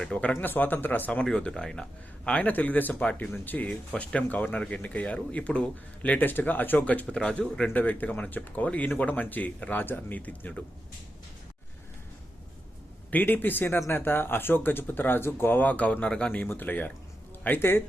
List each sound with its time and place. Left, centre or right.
0.0 s speech: centre
0.3 s speech: left
1.3 s speech: centre
2.4 s speech: left
3.0 s speech: left
3.3 s speech: left
3.7 s speech: left
7.7 s speech: left
13.1 s speech: left; by 16.3 s centre
16.3 s speech: left